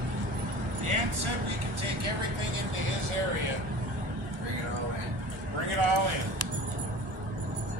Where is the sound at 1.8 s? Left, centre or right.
Right.